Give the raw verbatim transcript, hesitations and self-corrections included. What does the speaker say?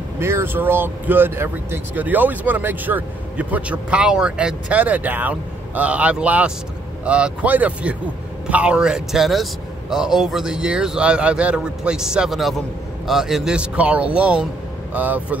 Mirrors are all good. Everything's good. You always wanna make sure you put your power antenna down. Uh, I've lost, uh, quite a few power antennas, uh, over the years. I, I've had to replace seven of them, uh, in this car alone, uh, for